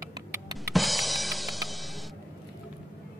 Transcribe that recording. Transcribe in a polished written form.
(no speech)